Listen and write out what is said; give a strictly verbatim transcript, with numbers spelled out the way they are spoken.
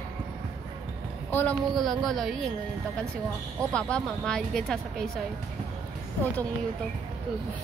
我諗我嘅兩個女仍然讀緊小學，我爸爸媽媽已經七十幾歲，我仲要讀。